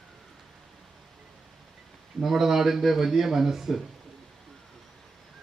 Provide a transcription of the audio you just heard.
നമ്മുടെ നാടിന്റെ വലിയ മനസ്സ്.